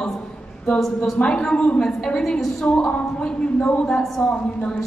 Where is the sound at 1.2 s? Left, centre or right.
Left.